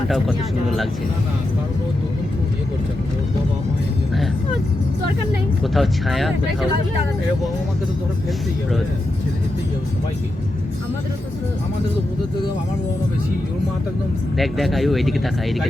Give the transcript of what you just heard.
টাও কত সুন্দর লাগছে। না না, কারণ ও দুজন খুব ইয়ে করছে এখন, ওর বাবা মা। হ্যাঁ। দরকার নেই। কোথাও ছায়া, কোথাও বাবা মাকে তো ধরো ফেলতেই হবে, রোদ। ছেড়ে যেতেই হবে সবাইকে। আমাদেরও তো আমাদের তো ওদের থেকে আমার বাবা মা বেশি, ওর মা তো একদম। দেখ দেখ আয়ু, এদিকে তাকা, এদিকে।